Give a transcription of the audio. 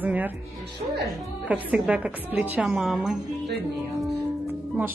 Размер. Как всегда, как с плеча мамы. Да нет. Может,